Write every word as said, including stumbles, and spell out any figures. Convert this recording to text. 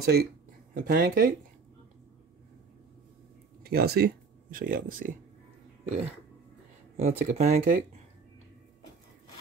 Take a pancake. Can y'all see? Make sure y'all can see. Yeah. I'm gonna take a pancake.